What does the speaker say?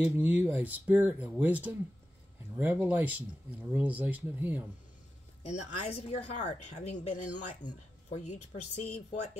Given you a spirit of wisdom and revelation in the realization of Him. In the eyes of your heart having been enlightened, for you to perceive what